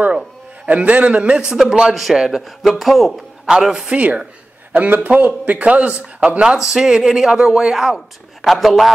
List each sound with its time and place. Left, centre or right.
0.7 s speech: right
1.4 s music: centre
2.6 s a man's voice: centre
3.4 s music: centre
3.9 s speech: right
4.7 s speech: right; by 6.6 s centre
6.6 s music: centre
8.4 s a man's voice: centre